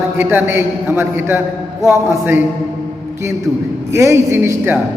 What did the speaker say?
এটা নেই, আমার এটা কম আছে, কিন্তু এই জিনিসটা।